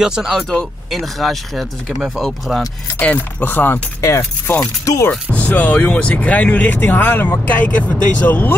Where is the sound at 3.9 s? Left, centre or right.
Left.